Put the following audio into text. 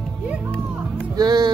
Yeehaw! Yay!